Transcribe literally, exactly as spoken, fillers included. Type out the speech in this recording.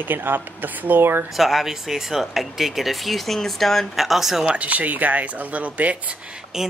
Picking up the floor. So obviously I still, I did get a few things done. I also want to show you guys a little bit.